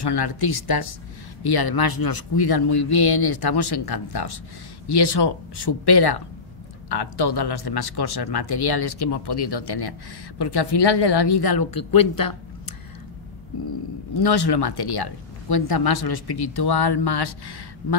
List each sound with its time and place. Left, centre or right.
0.0 s a man's voice: left
14.1 s speech: left